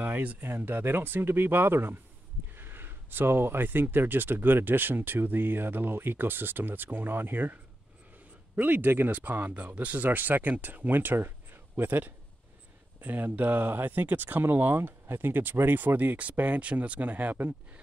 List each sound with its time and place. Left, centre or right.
0.0 s speech: right
0.5 s speech: right